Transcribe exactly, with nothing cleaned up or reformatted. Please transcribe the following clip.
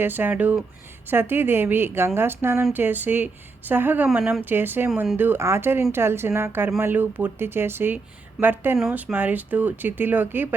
చేశాడు. సతీదేవి గంగాస్నానం చేసి సహగమనం చేసే ముందు ఆచరించాల్సిన కర్మలు పూర్తి చేసి భర్తను స్మరిస్తూ చితిలోకి.